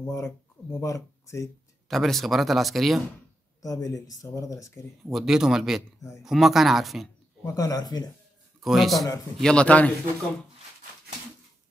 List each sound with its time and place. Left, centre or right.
0.0 s speech: left
1.9 s speech: centre
3.6 s speech: left
5.1 s speech: centre
5.9 s speech: left
6.2 s speech: centre
7.4 s speech: left
8.5 s a man's voice: centre
9.4 s a man's voice: centre